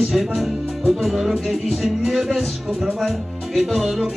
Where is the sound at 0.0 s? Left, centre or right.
Centre.